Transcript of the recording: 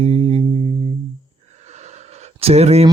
Cherry.